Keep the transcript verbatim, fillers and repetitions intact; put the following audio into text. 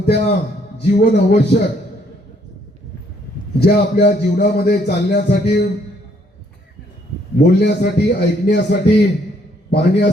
त्या जीवन आवश्यक, ज्या आपल्या जीवनामध्ये चालण्यासाठी, बोलण्यासाठी, ऐकण्यासाठी, पाहण्यासाठी.